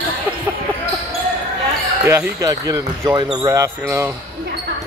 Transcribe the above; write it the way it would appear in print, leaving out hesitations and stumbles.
Yeah, he got to get in and join the ref, you know.